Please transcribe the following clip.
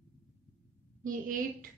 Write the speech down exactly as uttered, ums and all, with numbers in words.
ये एट।